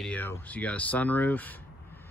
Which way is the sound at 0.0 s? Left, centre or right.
Centre.